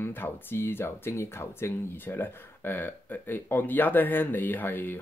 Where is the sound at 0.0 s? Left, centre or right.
Left.